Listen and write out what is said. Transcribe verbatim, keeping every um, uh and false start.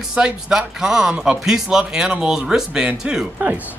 Sipes dot com, a Peace Love Animals wristband too. Nice.